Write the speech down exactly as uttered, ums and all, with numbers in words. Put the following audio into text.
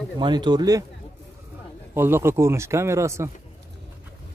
Monitorli, oldi orqa ko'rinish kamerasi.